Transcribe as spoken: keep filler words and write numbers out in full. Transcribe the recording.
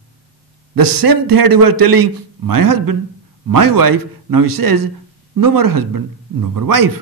The same thread he was telling, my husband, my wife, now he says, no more husband, no more wife.